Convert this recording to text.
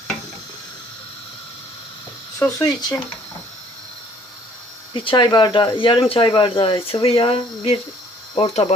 Sosu için bir çay bardağı, yarım çay bardağı sıvı yağ, bir orta